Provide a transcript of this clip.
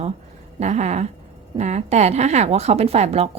นะคะนะแต่ถ้าหากว่าเขาเป็นฝ่ายบล็อก